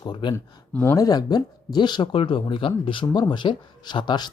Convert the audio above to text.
করবেন। মনে রাখবেন, যে সকল রমণীগণ ডিসেম্বর মাসের 27